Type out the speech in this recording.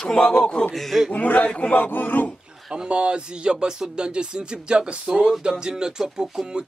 Ku maboko, umurayi ku maguru. Amazi y'abasoda, njye sinzi iby'agasoda, byina trap ku.